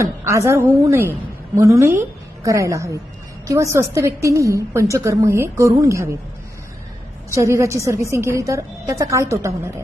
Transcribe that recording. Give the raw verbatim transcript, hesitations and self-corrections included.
आजार होऊ नये म्हणूनही करायला हवेत किंवा स्वस्थ व्यक्तींनीही पंचकर्म हे करून घ्यावेत. शरीराची सर्व्हिसिंग केली तर त्याचा काय तोटा होणार आहे?